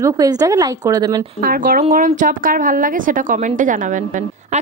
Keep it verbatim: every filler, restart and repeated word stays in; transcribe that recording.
পেজটাকে লাইক করে দেবেন। আর গরম গরম চপ কার ভালো লাগে সেটা কমেন্টে জানাবেন। আর।